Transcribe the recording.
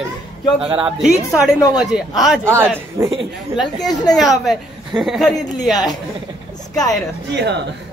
क्योंकि अगर आप ठीक 9:30 बजे आज ललकेश ने यहाँ पे खरीद लिया है स्कायर। जी हाँ।